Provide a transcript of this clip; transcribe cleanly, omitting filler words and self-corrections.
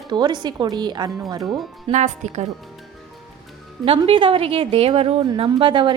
ತೋರಿಸಿಕೊಡಿ ಅನ್ನುವರು ನಾಸ್ತಿಕರು. ನಂಬಿದವರಿಗೆ ದೇವರು, ನಂಬದವರಿಗೆ.